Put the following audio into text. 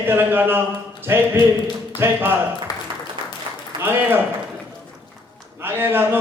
తెలంగాణ, జై భీమ్, జై భారత్. నాగయ్య గారు.